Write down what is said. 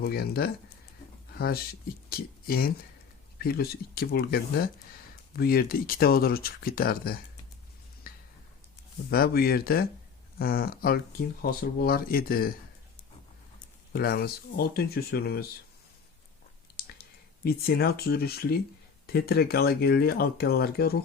Bo'lganda H2n plus 2 bo'lganda bu yerda ikkita vodorod chiqib ketardi va bu yerda alkin hosil bo'lar edi. Bilamiz. Oltinchi usulimiz. Vitsinal tuzilishli tetragalogenli alkanlarga rux.